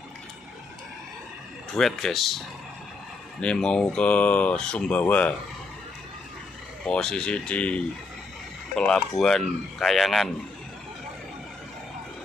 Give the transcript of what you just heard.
Duet guys. Ini mau ke Sumbawa. Posisi di Pelabuhan Kayangan.